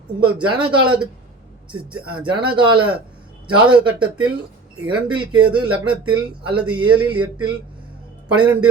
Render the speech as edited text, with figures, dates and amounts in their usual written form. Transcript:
உங்கள் ஜனகால ஜாதக கட்டத்தில் 2இல் கேது லக்னத்தில் அல்லது 7இல் 8இல் 12இல்.